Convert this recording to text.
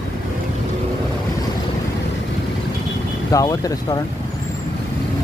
Dawat restaurant.